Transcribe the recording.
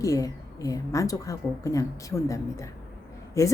예, 만족하고 그냥 키운답니다.